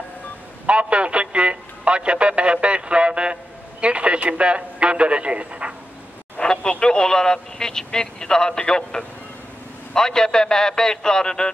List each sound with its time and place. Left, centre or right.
0.7 s a man's voice: right
6.4 s speech: centre